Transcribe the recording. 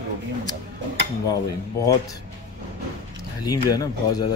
वाह भाई, बहुत हलीम जो है ना बहुत ज़्यादा।